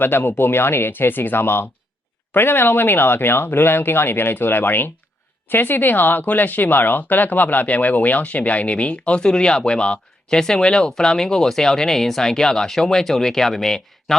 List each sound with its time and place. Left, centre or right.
0.0 s speech: left; by 14.2 s centre